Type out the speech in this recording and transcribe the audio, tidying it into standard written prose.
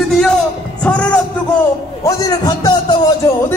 드디어 설을 앞두고 어디를 갔다 왔다고 하죠. 어디?